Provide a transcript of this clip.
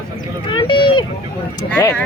సంఖ్యలో వెళ్ళొచ్చు. ప్రతి ఒక్కరు.